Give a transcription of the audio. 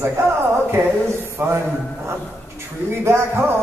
Like, oh, okay, this is fun. I'm truly back home.